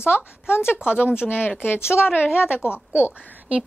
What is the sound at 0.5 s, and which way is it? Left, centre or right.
Speech, left.